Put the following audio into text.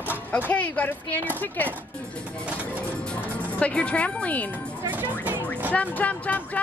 Okay, you got to scan your ticket. It's like your trampoline. Start jumping. Jump, jump, jump, jump.